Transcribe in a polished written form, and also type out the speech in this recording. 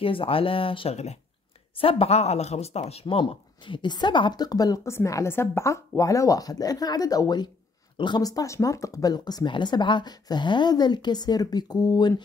على شغلة. 7 على 15 ماما، السبعة بتقبل القسمة على 7 وعلى 1 لأنها عدد أولي، ال15 ما بتقبل القسمة على 7، فهذا الكسر بيكون.